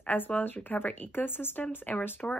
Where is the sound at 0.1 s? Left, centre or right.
Left.